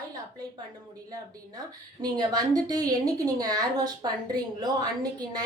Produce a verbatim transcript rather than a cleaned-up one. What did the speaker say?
Oil apply பண்ண முடியல அப்படின்னா நீங்கள் வந்துட்டு என்னைக்கு நீங்கள் ஹேர் வாஷ் பண்ணுறீங்களோ அன்னைக்கு.